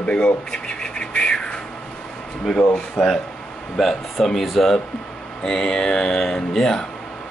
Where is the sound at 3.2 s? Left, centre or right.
Left.